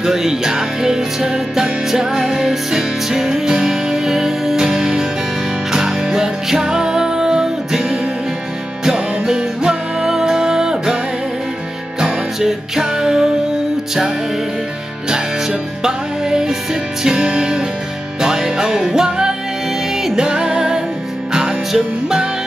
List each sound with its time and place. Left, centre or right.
0.0 s music: centre
12.0 s music: centre
15.0 s music: centre